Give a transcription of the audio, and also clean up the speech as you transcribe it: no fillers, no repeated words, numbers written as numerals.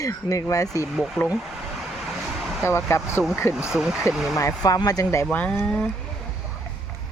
นึกว่าสิบกลง แต่ว่ากลับสูงขึ้นสูงขึ้นนี่หมายความว่าจั่งใดวะ